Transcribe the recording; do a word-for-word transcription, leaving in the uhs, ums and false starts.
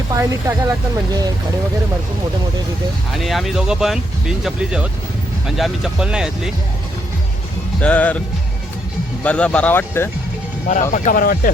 पाय नीट टाकायला लागतात, म्हणजे खडे वगैरे भरपूर मोठे मोठे तिथे. आणि आम्ही दोघं पण बिन चपलीचे आहोत, म्हणजे आम्ही चप्पल नाही घातली, तर बरं बरा वाटतं. बरा, पक्का बरं वाटतं.